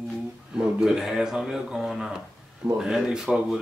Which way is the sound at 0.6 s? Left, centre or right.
Centre.